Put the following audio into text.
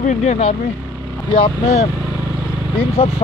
Indian army ये आपने 300।